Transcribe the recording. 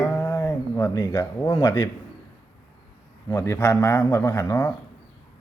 ยงวดนี้ก็โอ้ยงวดที่ผ่านมางวดบางหันเนาะ